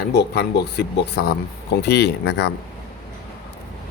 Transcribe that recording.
นบวกพันบวก10บวก3คงที่นะครับ